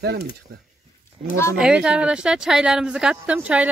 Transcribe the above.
Senin mi çıktı? Evet arkadaşlar, çaylarımızı kattım. Çaylar.